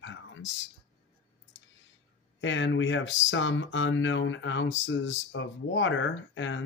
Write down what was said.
pounds. And we have some unknown ounces of water, and